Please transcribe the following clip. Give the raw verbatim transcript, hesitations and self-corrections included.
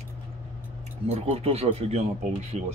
Морковь тоже офигенно получилась.